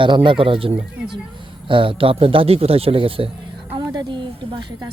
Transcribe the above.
রান্না করার জন্য। জি। হ্যাঁ, তো আপনার দাদি কোথায় চলে গেছে? আমার দাদি একটু বাসায় কাজ।